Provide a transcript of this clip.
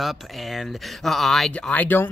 Up, and I don't